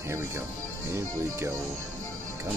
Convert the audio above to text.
Here we go. Here we go. Come.